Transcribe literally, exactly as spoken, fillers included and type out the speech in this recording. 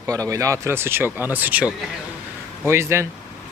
Bu arabayla. Hatırası çok, anısı çok. O yüzden.